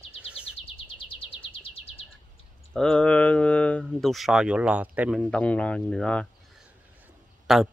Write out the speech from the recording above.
Ntuj so yuav los tej me ntoo no nws tawg.